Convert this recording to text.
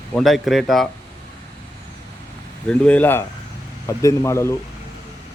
Hyundai Creta 2018 model.